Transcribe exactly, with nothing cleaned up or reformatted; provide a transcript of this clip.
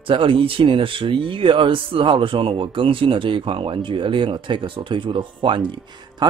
在二零一七年的十一月二十四号的时候呢，我更新了这一款玩具 Alien Attack 所推出的幻影，它。